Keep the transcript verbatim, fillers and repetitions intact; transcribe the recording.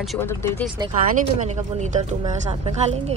अंशु को तब दी थी, इसने खाया नहीं, फिर मैंने कहा पुनीत और तू मैं साथ में खा लेंगे।